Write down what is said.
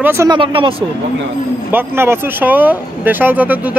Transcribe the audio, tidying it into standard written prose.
বাছুর না বকনা বাছুর? বকনা বাছুর সহ দেশাল জাতের দুধের।